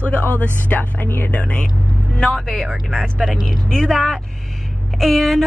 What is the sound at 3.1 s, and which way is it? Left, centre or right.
Speech, centre.